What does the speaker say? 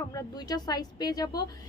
আমরা দুইটা সাইজ পেয়ে যাব।